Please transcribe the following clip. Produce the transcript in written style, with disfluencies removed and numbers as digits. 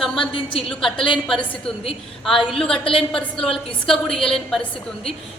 సంబంధించి ఇల్లు కట్టలేని పరిస్థితి ఉంది. ఆ ఇల్లు కట్టలేని పరిస్థితుల్లో వాళ్ళకి ఇసుక కూడా ఇవ్వలేని పరిస్థితి ఉంది.